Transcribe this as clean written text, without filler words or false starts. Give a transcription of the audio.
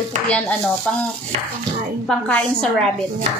Po yan, ano, pangkain sa rabbit.